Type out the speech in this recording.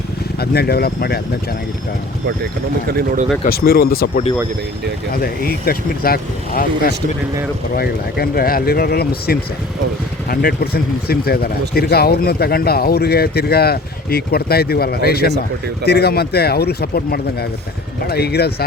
ಅದನ್ನೇ ಡೆವಲಪ್ ಮಾಡಿ ಅದನ್ನೇ ಚೆನ್ನಾಗಿ ಇಟ್ಕೊಳ್ಳೋಣ. ಬಟ್ ಎಕನಾಮಿಕಲಿ ನೋಡಿದ್ರೆ ಕಾಶ್ಮೀರ ಒಂದು ಸಪೋರ್ಟಿವ್ ಆಗಿದೆ ಇಂಡಿಯಾಗೆ. ಅದೇ, ಈ ಕಾಶ್ಮೀರ ಸಾಕು. ಆ ಕಾಶ್ಮೀರ ಎಲ್ಲೇ ಪರವಾಗಿಲ್ಲ. ಯಾಕಂದರೆ ಅಲ್ಲಿರೋರೆಲ್ಲ ಮುಸ್ಲಿಮ್ಸೇ. 100% ಮುಸ್ಲಿಮ್ಸೇ ಇದ್ದಾರೆ. ತಿರ್ಗಾ ಅವ್ರನ್ನೂ ತಗೊಂಡು ಅವ್ರಿಗೆ ತಿರ್ಗಾ ಈಗ ಕೊಡ್ತಾ ಇದ್ದೀವಲ್ಲ ರೇಷನ್, supportive ತರ. ತಿರ್ಗಾ ಮತ್ತೆ ಅವ್ರಿಗೆ ಸಪೋರ್ಟ್ ಮಾಡ್ದಂಗೆ ಆಗುತ್ತೆ. ಭಾಳ ಈಗಿರೋದು.